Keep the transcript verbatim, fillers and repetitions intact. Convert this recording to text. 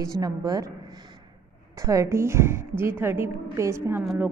Page number thirty जी, thirty page पे हम लोग।